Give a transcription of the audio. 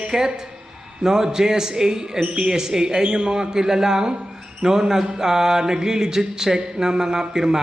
No, JSA and PSA. Ayun yung mga kilalang, no, nagli-legit check ng mga pirma.